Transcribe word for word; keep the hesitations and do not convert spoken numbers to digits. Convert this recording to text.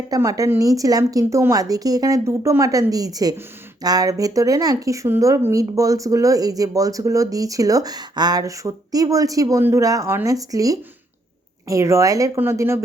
একটা মাটন নিয়েছিলাম, কিন্তু ওমা দেখি এখানে দুটো মাটন দিয়েছে। আর ভেতরে না কি সুন্দর মিট বলসগুলো, এই যে বলসগুলো দিয়েছিল। আর সত্যি বলছি বন্ধুরা, অনেস্টলি এই রয়্যালের কোনো দিনও।